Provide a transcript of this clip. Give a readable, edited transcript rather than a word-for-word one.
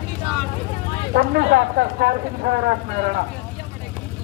19-8 का score in favour of Mehrana.